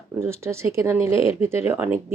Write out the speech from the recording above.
জুসটা ছেঁকে না নিলে এর ভিতরে অনেক।